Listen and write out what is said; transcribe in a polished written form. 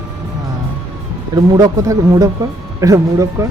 হ্যাঁ, এটা mood of কোথায়? মুড অফ কর, এটা মুড অফ কর।